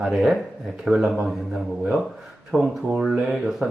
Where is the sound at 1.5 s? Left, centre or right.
Centre.